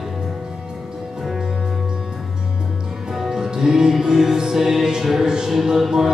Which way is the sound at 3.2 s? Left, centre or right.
Centre.